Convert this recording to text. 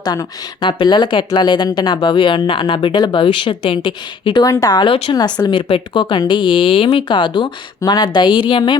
నా పిల్లలకి ఎట్లా, లేదంటే నా బిడ్డల భవిష్యత్తు ఏంటి, ఇటువంటి ఆలోచనలు అసలు మీరు పెట్టుకోకండి. ఏమీ కాదు, మన ధైర్యమే.